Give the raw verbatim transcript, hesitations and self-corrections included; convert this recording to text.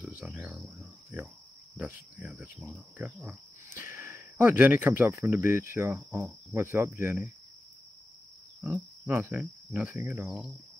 On heroin. Yeah, that's yeah, that's Mona. Okay. Uh, oh, Jenny comes up from the beach. Uh, oh, what's up, Jenny? Huh? Nothing. Nothing at all.